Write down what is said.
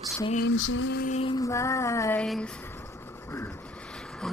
Changing life.